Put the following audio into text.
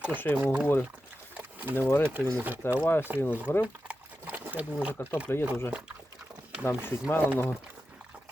То, що я йому говорю, не варити, він не звертає уваги, все рівно зварив. Я думаю, вже картопля є, то вже дам чуть меленого.